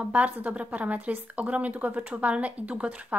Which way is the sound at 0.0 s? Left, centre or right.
Right.